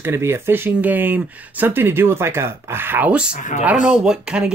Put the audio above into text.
Going to be a fishing game, something to do with like a house. I don't know what kind of